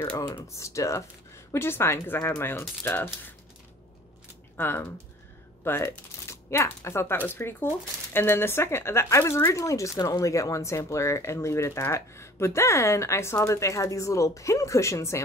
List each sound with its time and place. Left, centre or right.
0.6 s speech: left
2.8 s typewriter: left
4.6 s typewriter: left
5.6 s speech: left
7.2 s typewriter: left
8.1 s speech: left